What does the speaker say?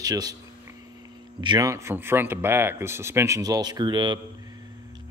It's just junk from front to back. The suspension's all screwed up.